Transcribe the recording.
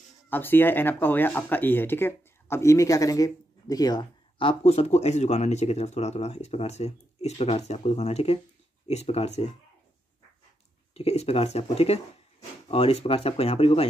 अब CIN आपका हो गया, आपका ई है, ठीक है। अब ई में क्या करेंगे, देखिएगा आपको सबको ऐसे झुकाना नीचे की तरफ थोड़ा थोड़ा, इस प्रकार से, इस प्रकार से आपको झुकाना है, ठीक है, इस प्रकार से, ठीक है, इस प्रकार से आपको, ठीक है। और इस प्रकार से आपको यहाँ पर भी होगा।